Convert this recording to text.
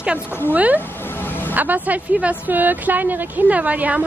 Ganz cool, aber es ist halt viel was für kleinere Kinder, weil die haben